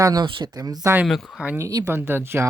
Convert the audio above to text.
Rano się tym zajmę, kochani, i będę działał.